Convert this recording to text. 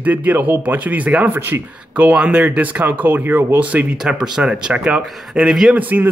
Did get a whole bunch of these. They got them for cheap. Go on there, discount code HERO will save you 10% at checkout. And if you haven't seen this